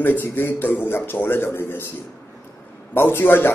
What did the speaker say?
你自己對號入座咧就你嘅事。某朝一日。